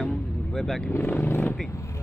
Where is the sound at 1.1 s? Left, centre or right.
Left.